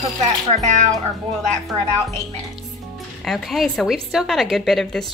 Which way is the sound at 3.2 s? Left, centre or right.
Centre.